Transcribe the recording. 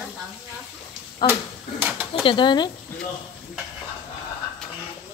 Nyob cov ntawd ne.